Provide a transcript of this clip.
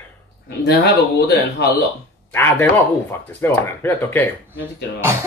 Den här var godare än hallon. Ja, den var god faktiskt. Det var den. Helt okej. Jag tyckte den var.